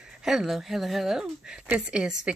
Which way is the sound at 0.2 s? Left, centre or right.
Centre.